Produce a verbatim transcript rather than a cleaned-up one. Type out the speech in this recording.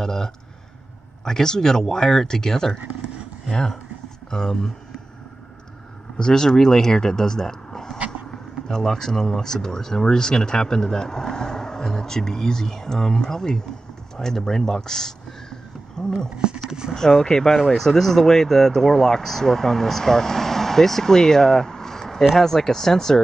Gotta, I guess we gotta wire it together. Yeah. Um, 'cause there's a relay here that does that. That locks and unlocks the doors, and we're just gonna tap into that, and it should be easy. Um, probably hide the brain box. I don't know. Good question. Oh, okay, by the way, so this is the way the door locks work on this car. Basically, uh, it has like a sensor.